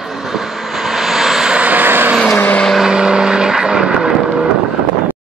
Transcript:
(no speech)